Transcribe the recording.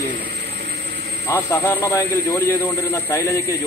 ചെയ്യുന്നത്. ആ സഹകരണ ബാങ്കിൽ ജോലി ചെയ്തുകൊണ്ടിരുന്ന ശൈലജയ്ക്ക്.